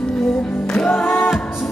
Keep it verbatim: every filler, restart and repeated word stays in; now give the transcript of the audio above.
Your heart.